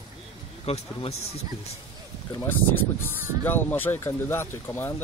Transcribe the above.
Koks pirmasis įspūdis? Pirmasis įspūdis. Gal mažai kandidatų į komandą.